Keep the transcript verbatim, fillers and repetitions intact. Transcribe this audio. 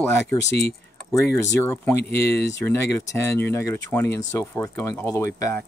Accuracy, where your zero point is, your negative ten, your negative twenty, and so forth, going all the way back.